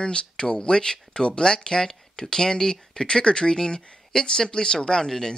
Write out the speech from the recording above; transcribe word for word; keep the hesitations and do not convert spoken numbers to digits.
To a witch, to a black cat, to candy, to trick-or-treating, it's simply surrounded in